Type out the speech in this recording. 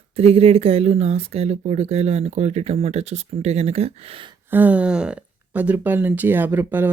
3 grade కాయలు, నాసుకాయలు, పొడికాయలు, అన్ని quality tomato చూసుకుంటే కనుక 10 రూపాయల నుంచి 50 రూపాయల.